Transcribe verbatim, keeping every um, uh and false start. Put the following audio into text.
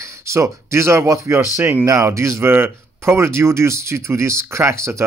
So these are what we are seeing now. These were probably due to, to these cracks that